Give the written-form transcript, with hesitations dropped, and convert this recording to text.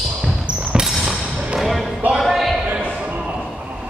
Point.